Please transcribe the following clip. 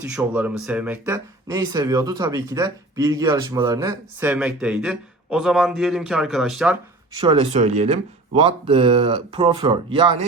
Şovlarımı sevmekte. Neyi seviyordu? Tabii ki de bilgi yarışmalarını sevmekteydi. O zaman diyelim ki arkadaşlar, şöyle söyleyelim. What prefer yani.